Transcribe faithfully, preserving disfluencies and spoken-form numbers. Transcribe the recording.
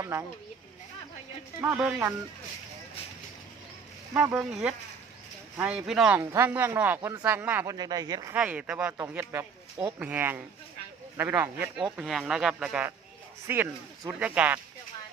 หนัง มาเบิ่งอัน มาเบิ่งเห็ด ให้พี่น้องทางเมืองนอกคนสั่งมาเพิ่นอยากได้เห็ดไข่แต่ว่าต้องเห็ดแบบอบแห้ง นะพี่น้องเห็ดอบแห้งนะครับ แล้วก็ซีนสุญญากาศ